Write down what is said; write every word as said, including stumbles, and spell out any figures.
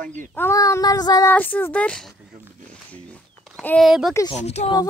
Ama onlar zararsızdır. Ee, bakın şu tarafa.